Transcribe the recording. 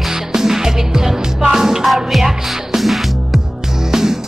Have in turn sparked a reaction.